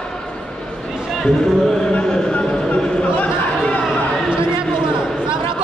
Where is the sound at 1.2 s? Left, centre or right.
Centre.